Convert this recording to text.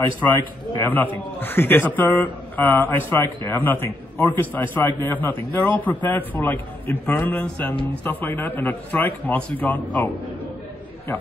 I strike, they have nothing. Subterror, I strike, they have nothing. Orcust, I strike, they have nothing. They're all prepared for like impermanence and stuff like that. And like strike, monster's gone. Oh, yeah.